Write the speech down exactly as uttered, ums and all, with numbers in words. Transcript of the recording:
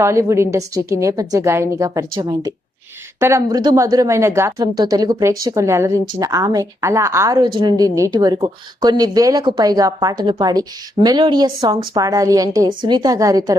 టాలీవుడ్ ఇండస్ట్రీకి నేపథ్య గాయనిగా పరిచయమైంది. తన మృదు మధురమైన గాత్రంతో తెలుగు ప్రేక్షకుల్ని అలరించిన ఆమె అలా ఆ రోజు నుండి నేటి వరకు కొన్ని వేలకు పైగా పాటలు పాడి, మెలోడియస్ సాంగ్స్ పాడాలి అంటే సునీత గారి.